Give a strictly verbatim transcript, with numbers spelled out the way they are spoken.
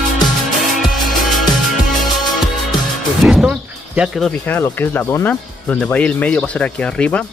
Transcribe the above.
Pues listo, ya quedó fijada lo que es la dona. Donde va a ir el medio va a ser aquí arriba.